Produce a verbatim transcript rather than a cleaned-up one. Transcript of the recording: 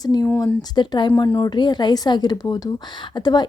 ನೀವು ಒಂದು ಸತಿ ಟ್ರೈ ಮಾಡಿ ನೋಡಿರಿ. ರೈಸ್ ಆಗಿರ್ಬೋದು ಅಥವಾ.